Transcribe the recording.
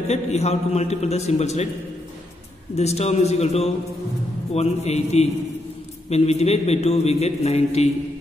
You have to multiply the symbols, right? This term is equal to 180. When we divide by 2, we get 90.